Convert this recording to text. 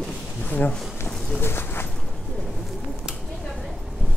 Do widzenia.